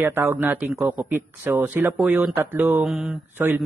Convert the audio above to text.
Tawag natin coco peat. So sila po yung tatlong soil.